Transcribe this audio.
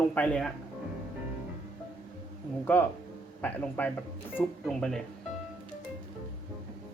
ลงไปเลยฮะ ผมก็แปะลงไปแบบฟึบลงไปเลย